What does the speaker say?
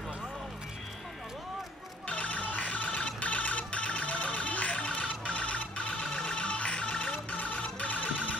(no speech)